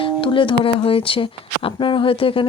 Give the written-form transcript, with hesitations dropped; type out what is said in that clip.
তুলে ধরা হয়েছে। আপনারা হয়তো এখানে।